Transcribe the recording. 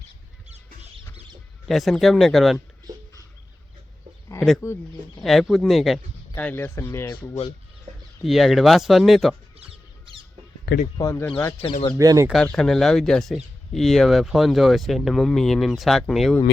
Lesson કેમ નહીં કરવાનું? આપ્યું જ નહીં. આપ્યું જ નહીં કાંઈ, કાંઈ લેસન નહીં આપ્યું, બોલો. એ આગળ વાંચવાનું નહીં તો ઘડીક ફોન જોઈને વાંચશે ને અમારે બેન કારખાને લાવી જશે. એ હવે ફોન જોવે છે ને મમ્મી એને શાક ને એવું.